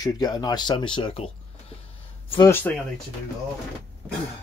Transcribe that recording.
Should get a nice semicircle. First thing I need to do though